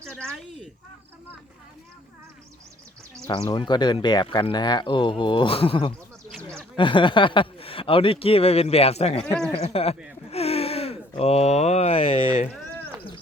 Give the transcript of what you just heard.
ฝั่งนู้นก็เดินแบบกันนะฮะ โอ้โห เอานิกกี้ไปเป็นแบบซะงั้น โอ้ย